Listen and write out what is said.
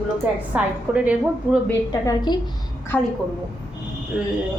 এগুলোকে এক সাইড করে রাখবো, পুরো বেডটাকে আর কি খালি করবো।